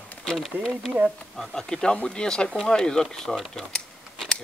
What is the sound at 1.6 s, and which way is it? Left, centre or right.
Speech, centre.